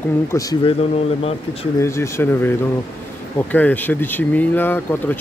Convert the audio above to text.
Comunque si vedono le marche cinesi, se ne vedono. Ok, 16.400.